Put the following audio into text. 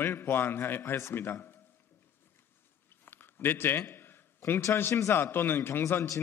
보완하였습니다. 넷째, 공천심사 또는 경선